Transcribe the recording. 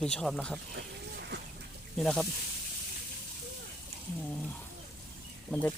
ผิดชอบนะครับ นี่นะครับ บรรยา